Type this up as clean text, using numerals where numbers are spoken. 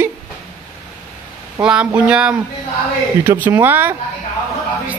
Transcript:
Lampunya hidup semua.